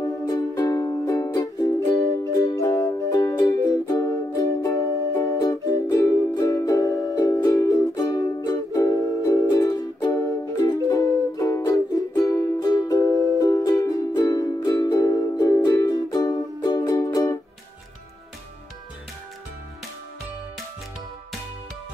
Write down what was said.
(no speech)